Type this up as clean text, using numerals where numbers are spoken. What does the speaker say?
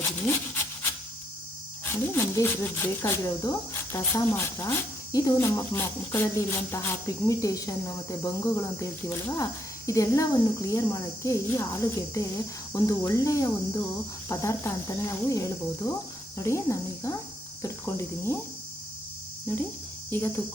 ಇದ್ದೀನಿ. ನೋಡಿ, ನಮಗೆ ಇದ್ರದ್ದು ಬೇಕಾಗಿರೋದು ರಸ ಮಾತ್ರ. ಇದು ನಮ್ಮ ಮುಖದಲ್ಲಿ ಇರುವಂತಹ ಪಿಗ್ಮಿಟೇಷನ್ ಮತ್ತು ಬಂಗುಗಳು ಅಂತ ಹೇಳ್ತೀವಲ್ವ, ಇದೆಲ್ಲವನ್ನು ಕ್ಲಿಯರ್ ಮಾಡೋಕ್ಕೆ ಈ ಆಲೂಗೆಡ್ಡೆ ಒಂದು ಒಳ್ಳೆಯ ಒಂದು ಪದಾರ್ಥ ಅಂತಲೇ ನಾವು ಹೇಳ್ಬೋದು. ನೋಡಿ, ನಾನೀಗ ತುರ್ಕೊಂಡಿದ್ದೀನಿ. ನೋಡಿ, ಈಗ.